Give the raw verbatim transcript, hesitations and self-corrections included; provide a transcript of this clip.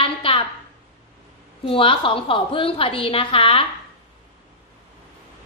กับ หัวของผอพึ่งพอดีนะคะ